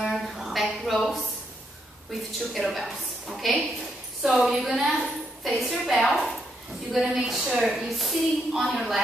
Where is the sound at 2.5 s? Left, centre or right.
Centre.